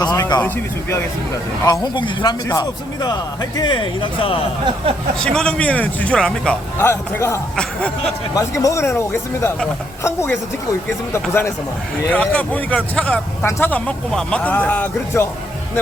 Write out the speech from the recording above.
어떻습니까? 열심히 준비하겠습니다. 저희. 아, 홍콩 진출합니까? 질 수 없습니다. 화이팅 이낙사. 신호정비는 진출 안 합니까? 아, 제가 맛있게 먹으러 오겠습니다. 뭐, 한국에서 지키고 있겠습니다. 부산에서만. 예. 아까 보니까 차가 단차도 안 맞고 안 맞던데. 아, 그렇죠. 근데.